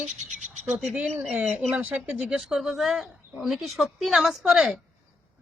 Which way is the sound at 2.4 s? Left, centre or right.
Centre.